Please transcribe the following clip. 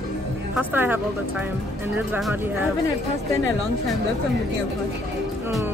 Pasta I have all the time, and ribs I hardly have. I haven't had pasta in a long time. That's why I'm looking at pasta. Oh.